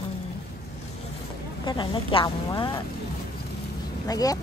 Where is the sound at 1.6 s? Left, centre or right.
Centre.